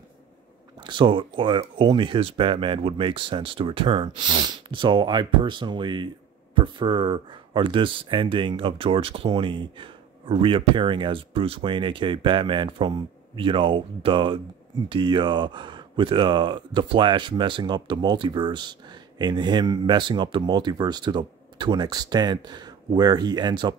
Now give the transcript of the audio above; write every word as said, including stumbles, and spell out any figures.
So uh, only his Batman would make sense to return. So I personally prefer or this ending of George Clooney reappearing as Bruce Wayne, aka Batman, from, you know, the the uh, with uh, the Flash messing up the multiverse and him messing up the multiverse to the to an extent where he ends up